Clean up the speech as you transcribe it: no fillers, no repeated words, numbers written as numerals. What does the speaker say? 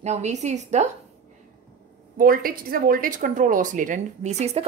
Now Vc is the voltage, it is a voltage control oscillator, and Vc is the